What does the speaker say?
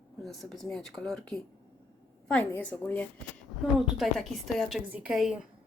Można sobie zmieniać kolorki. Fajny jest ogólnie. No tutaj taki stojaczek z Ikei.